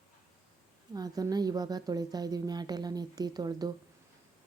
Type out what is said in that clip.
ಅದನ್ನು ಇವಾಗ ತೊಳಿತಾ ಇದ್ದೀವಿ. ಮ್ಯಾಟೆಲ್ಲ ಎತ್ತಿ ತೊಳೆದು.